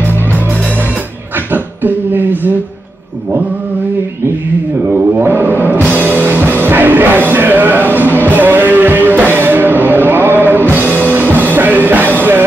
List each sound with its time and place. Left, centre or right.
1.5 s beatboxing: right
4.9 s music: right